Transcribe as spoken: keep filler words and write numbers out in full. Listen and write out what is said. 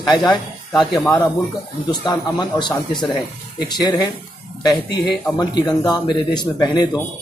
जाए ताकि हमारा मुल्क हिंदुस्तान अमन और शांति से रहे। एक शेर है, बहती है अमन की गंगा मेरे देश में बहने दो।